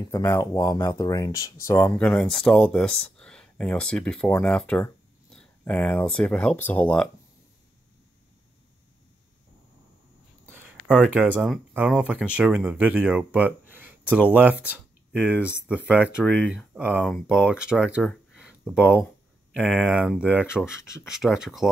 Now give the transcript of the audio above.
Them out while I'm at the range. So I'm going to install this and you'll see before and after, and I'll see if it helps a whole lot. Alright guys, I don't know if I can show you in the video, but to the left is the factory ball extractor, the ball, and the actual extractor claw.